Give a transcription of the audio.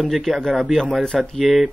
समझे कि अगर अभी हमारे साथ ये।